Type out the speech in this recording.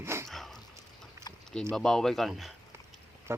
กิ๋นเบาๆ ไปก่อน